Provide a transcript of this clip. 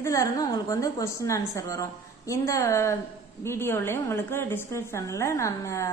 இதுல இருந்து உங்களுக்கு வந்து கொஸ்டின் ஆன்சர் வரும். இந்த வீடியோலேயே உங்களுக்கு டிஸ்கிரிப்ஷனில் நான்.